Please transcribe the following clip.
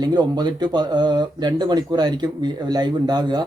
അല്ലെങ്കിൽ 9 to 2 മണിക്കൂറായിരിക്കും live ഉണ്ടാകുക.